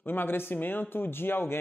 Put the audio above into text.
O emagrecimento de alguém.